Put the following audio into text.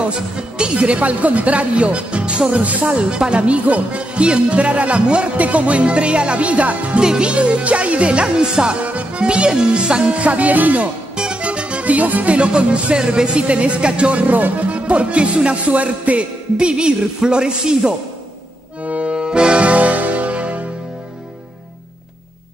Tigre pa'l contrario, zorzal pa'l amigo, y entrar a la muerte como entré a la vida, de vincha y de lanza, bien San Javierino. Dios te lo conserve si tenés cachorro, porque es una suerte vivir florecido.